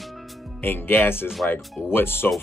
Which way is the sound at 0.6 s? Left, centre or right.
Left.